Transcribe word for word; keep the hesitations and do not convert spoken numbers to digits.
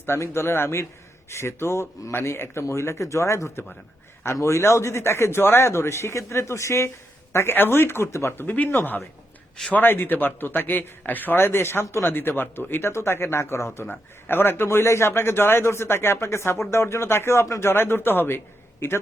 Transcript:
Islamic দলের আমির, সে তো মানে একটা মহিলাকে জড়ায় ধরতে পারে না। আর মহিলাও যদি তাকে জড়ায় ধরে, সেক্ষেত্রে তো সে তাকে অ্যাভয়েড করতে পারতো, বিভিন্নভাবে সরাই দিতে পারতো, তাকে সরাই দিয়ে সান্ত্বনা দিতে পারতো। এটা তো তাকে না করা হতো না। এখন একটা মহিলা এসে আপনাকে জড়াই ধরছে, তাকে আপনাকে সাপোর্ট দেওয়ার জন্য তাকেও আপনার জড়াই ধরতে হবে, এটা।